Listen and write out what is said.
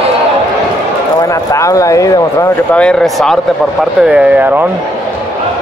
Una buena tabla ahí, demostrando que todavía hay resorte por parte de Aarón.